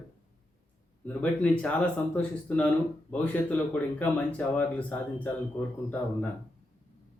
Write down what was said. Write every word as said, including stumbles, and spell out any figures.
అందుని బట్టి నేను చాలా సంతోషిస్తున్నాను. భవిష్యత్తులో కూడా ఇంకా మంచి అవార్డులు సాధించాలని కోరుకుంటా ఉన్నాను.